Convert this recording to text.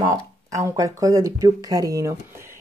A un qualcosa di più carino.